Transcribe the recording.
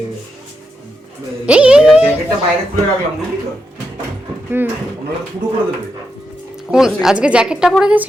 এই, এই, জ্যাকেটটা বাইরে খুলে রাখলাম, বুঝলি তো? ওনারা ফুটো করে দেবে। কোন আজকে জ্যাকেটটা পরে গেছিল?